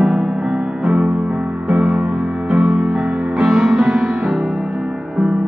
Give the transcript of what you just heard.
(no speech)